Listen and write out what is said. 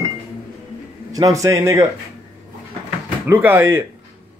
You know what I'm saying, nigga? Look out here.